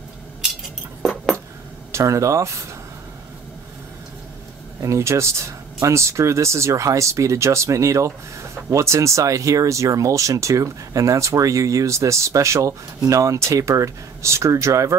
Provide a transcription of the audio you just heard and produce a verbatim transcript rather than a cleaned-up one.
Turn it off, and you just unscrew. This is your high-speed adjustment needle. What's inside here is your emulsion tube, and that's where you use this special non-tapered screwdriver.